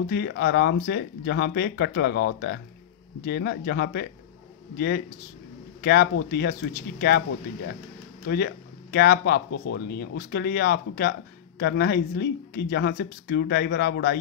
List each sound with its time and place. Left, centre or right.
0.0 s speech: left
8.9 s speech: left